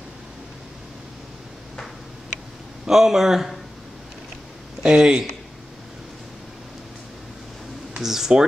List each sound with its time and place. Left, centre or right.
2.9 s speech: centre
4.8 s speech: right
8.0 s speech: centre